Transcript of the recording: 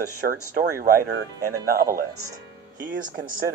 A short story writer and a novelist. He is considered